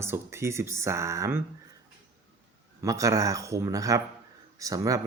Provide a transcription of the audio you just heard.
ศุกร์ที่ 13 มกราคมนะครับสำหรับ